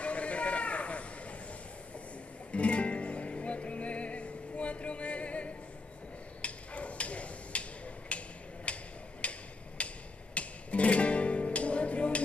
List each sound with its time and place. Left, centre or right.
0.0 s a sound: left
2.5 s music: left
6.4 s a sound: left
8.7 s tick-tock: left
9.2 s hammer: left
10.3 s music: left